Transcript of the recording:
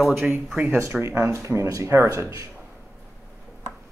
Archaeology, prehistory and community heritage.